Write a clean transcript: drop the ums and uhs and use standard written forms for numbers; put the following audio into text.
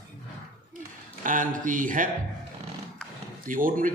And the HEP, the ordinary.